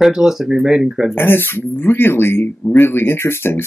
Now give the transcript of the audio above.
Incredulous and remain incredulous. And it's really, really interesting.